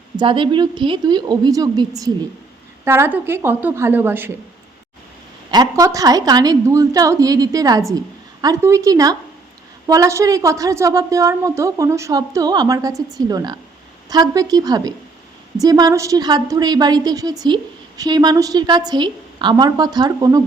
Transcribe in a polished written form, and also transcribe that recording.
যাদের বিরুদ্ধে তুই অভিযোগ দিচ্ছিলি, তারা তোকে কত ভালোবাসে। এক কথায় কানের দুলটাও দিয়ে দিতে রাজি, আর তুই কি না? পলাশের এই কথার জবাব দেওয়ার মতো কোনো শব্দ আমার কাছে ছিল না। থাকবে কিভাবে? যে মানুষটির হাত ধরে এই বাড়িতে এসেছি, সেই মানুষটির কাছেই আমার কথার কোনো